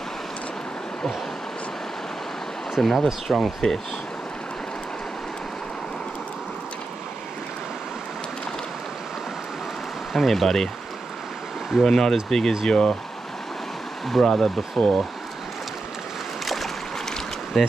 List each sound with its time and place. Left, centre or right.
2.7 s speech: centre
10.1 s speech: centre
11.8 s speech: centre
14.2 s speech: centre
16.4 s boat: centre
17.5 s speech: centre